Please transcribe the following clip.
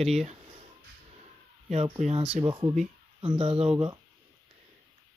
ये आपको यहाँ से बखूबी अंदाज़ा होगा।